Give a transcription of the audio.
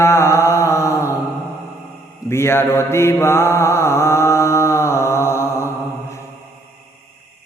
বিয়ার অধিবাস।